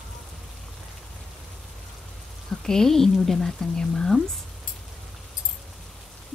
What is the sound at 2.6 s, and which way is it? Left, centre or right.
Speech, centre.